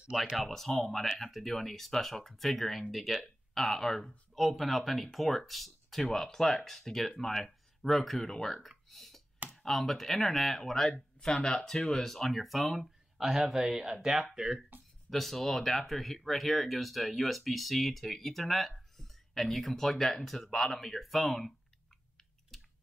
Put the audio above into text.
like I was home. I didn't have to do any special configuring to get or open up any ports to Plex to get my Roku to work. But the internet, what I found out too is on your phone, I have a adapter. This is a little adapter right here. It goes to USB-C to Ethernet, and you can plug that into the bottom of your phone.